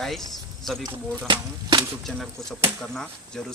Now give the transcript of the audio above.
Guys सभी को बोल रहा हूँ, यूट्यूब चैनल को सपोर्ट करना जरूर।